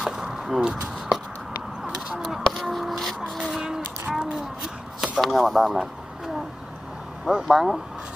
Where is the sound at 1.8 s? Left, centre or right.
Right.